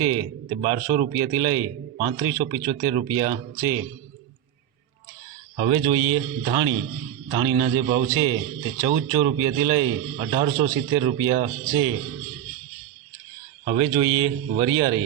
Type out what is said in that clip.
તે 1200 રૂપિયાથી લઈ 3575 રૂપિયા છે. હવે જોઈએ ધાણી. ધાણીના જે ભાવ છે તે 1400 રૂપિયાથી લઈ 1870 રૂપિયા છે. હવે જોઈએ વરિયાળી.